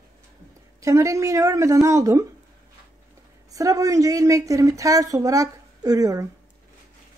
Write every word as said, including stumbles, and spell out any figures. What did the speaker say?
Kenar ilmeğini örmeden aldım. Sıra boyunca ilmeklerimi ters olarak örüyorum.